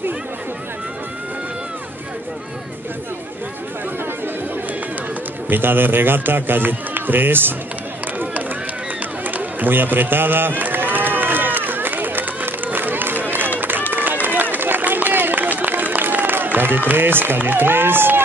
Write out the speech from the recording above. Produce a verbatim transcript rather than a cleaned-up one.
Mitad de regata, calle tres, muy apretada. Calle tres, calle tres.